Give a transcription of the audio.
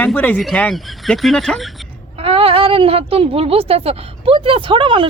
ঠ্যাং পরাইছি, ঠ্যাং দেখবি না ঠ্যাং? আরে না, তুমি ভুল বুঝতেছো, পুত্রা ছোট মানুষ।